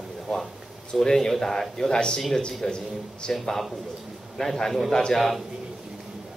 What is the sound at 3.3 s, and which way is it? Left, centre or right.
Speech, centre.